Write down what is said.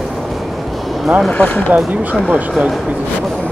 من می‌خواستم درگیر بشم باش، درگیر فیزیکی خواستم.